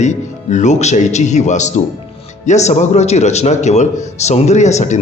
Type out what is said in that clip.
लोकशाहीची ही वास्तू. या सभागृहाची रचना केवळ सौंदर्यासाठी.